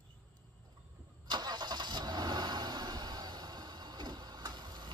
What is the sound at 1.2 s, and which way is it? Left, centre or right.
Vehicle, right.